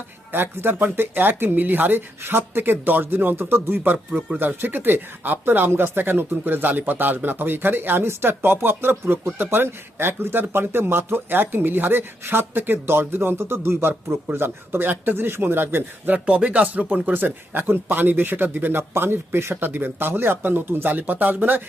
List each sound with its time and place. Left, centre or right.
0.3 s speech: right
3.9 s speech: right
4.4 s speech: right
18.8 s speech: right